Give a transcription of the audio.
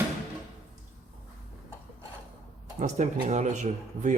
Następnie należy wyjąć.